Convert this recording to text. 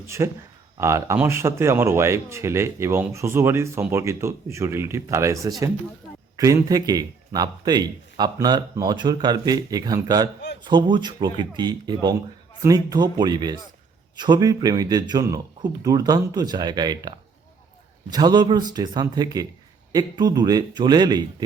হচ্ছে। আর আমার সাথে আমার ওয়াইফ, ছেলে এবং শ্বশুরবাড়ির সম্পর্কিত কিছু রিলেটিভ তারা এসেছেন। ট্রেন থেকে নামতেই আপনার নজর কাড়বে এখানকার সবুজ প্রকৃতি এবং স্নিগ্ধ পরিবেশ। ছবির প্রেমীদের জন্য খুব দুর্দান্ত জায়গা এটা। ঝালুয়াবাড়ি স্টেশন থেকে একটু দূরে চলে এলেই।